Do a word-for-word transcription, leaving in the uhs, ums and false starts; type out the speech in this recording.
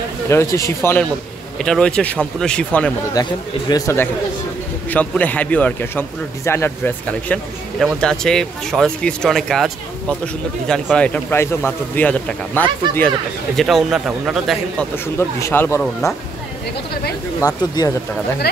এটা রয়েছে শিফনের মধ্যে, এটা রয়েছে সম্পূর্ণ শিফনের মধ্যে। দেখেন এই ড্রেসটা দেখেন, সম্পূর্ণ হ্যাভি ওয়ার্কের, সম্পূর্ণ designer dress collection. এটার মধ্যে আছে সরস্কি স্টোনের কাজ, কত সুন্দর ডিজাইন করা। এটার প্রাইসও মাত্র দুই হাজার টাকা, মাত্র দুই হাজার টাকা। যেটা ওড়নাটা, ওড়নাটা দেখেন কত সুন্দর, বিশাল বড় ওড়না, মাত্র দুই হাজার টাকা। দেখেন।